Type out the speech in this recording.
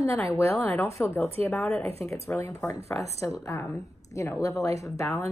And then I will, and I don't feel guilty about it. I think it's really important for us to, you know, live a life of balance.